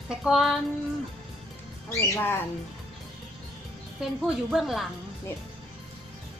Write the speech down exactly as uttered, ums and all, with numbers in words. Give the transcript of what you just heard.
แต่ก่อน เขาเรียกว่า เป็นผู้อยู่เบื้องหลัง เนี่ย